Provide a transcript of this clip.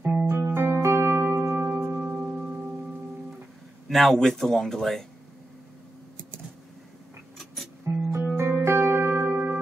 Now with the long delay.